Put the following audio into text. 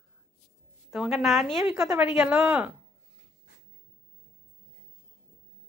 তোমাকে না নিয়ে বিকতা বাড়ি গেল।